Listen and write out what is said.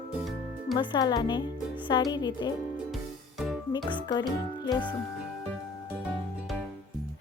મસાલાને સારી રીતે મિક્સ કરી લેશું.